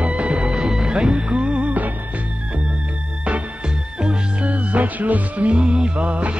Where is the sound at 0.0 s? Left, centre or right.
Right.